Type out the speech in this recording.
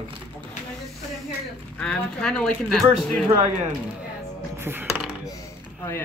I just put him here to I'm kind of liking that. Diversity Dragon. Yes. Oh yeah.